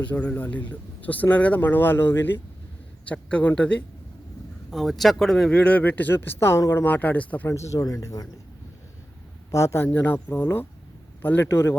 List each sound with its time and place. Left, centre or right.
0.0 s speech: left
3.1 s speech: centre
4.7 s speech: centre
5.5 s speech: centre; by 6.6 s left
6.8 s speech: left
7.4 s speech: left
9.5 s speech: left